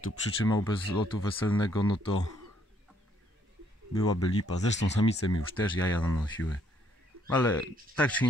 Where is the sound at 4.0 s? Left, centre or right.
Centre.